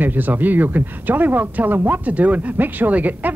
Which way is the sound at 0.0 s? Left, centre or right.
Right.